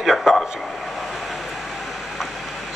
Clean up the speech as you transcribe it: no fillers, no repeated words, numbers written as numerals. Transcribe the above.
Jagtar Singh.